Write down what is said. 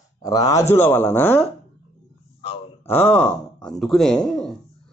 రాజుల వలన. అందుకనే.